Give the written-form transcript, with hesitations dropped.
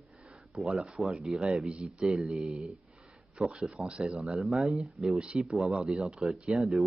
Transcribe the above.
pour à la fois, je dirais, visiter les forces françaises en Allemagne, mais aussi pour avoir des entretiens de